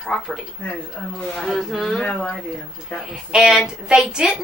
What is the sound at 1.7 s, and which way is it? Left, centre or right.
Speech, centre.